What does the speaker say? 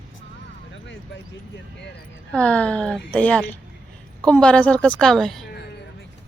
हा, तयार. कुंभारासारखंच काम आहे.